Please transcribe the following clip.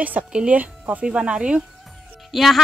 सबके लिए कॉफ़ी बना रही हूँ। यहाँ।